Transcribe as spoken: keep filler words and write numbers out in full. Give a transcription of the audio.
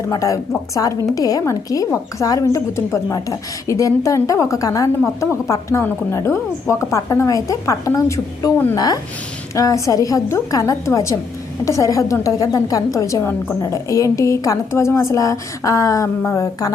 అనమాట. ఒకసారి వింటే మనకి ఒక్కసారి వింటే గుర్తుండిపోతుంది అనమాట. ఇది ఎంత అంటే ఒక కణాన్ని మొత్తం ఒక పట్టణం అనుకున్నాడు. ఒక పట్టణం అయితే పట్టణం చుట్టూ ఉన్న సరిహద్దు కణత్వచం, అంటే సరిహద్దు ఉంటుంది కదా, దాన్ని కణత్వచం అనుకున్నాడు. ఏంటి కణత్వచం? అసలు కణ.